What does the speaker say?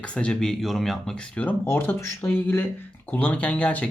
Kısaca bir yorum yapmak istiyorum. Orta tuşla ilgili kullanırken gerçekten